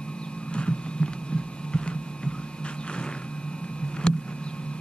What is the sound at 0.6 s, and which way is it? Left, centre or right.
Hum, left.